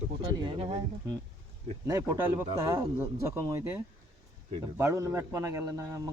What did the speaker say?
नाही, पोटाला फक्त हा जखम होते. बाळून मॅटपणा गेला ना मग.